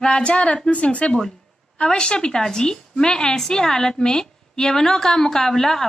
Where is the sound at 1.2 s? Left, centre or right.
Centre.